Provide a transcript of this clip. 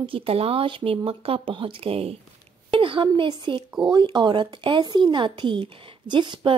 की तलाश में मक्का पहुंच गए। फिर हम में से कोई औरत ऐसी ना थी जिस पर।